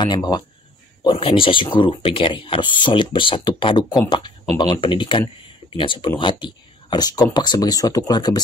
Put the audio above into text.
Bahwa organisasi guru PGRI harus solid, bersatu padu, kompak, membangun pendidikan dengan sepenuh hati, harus kompak sebagai suatu keluarga besar.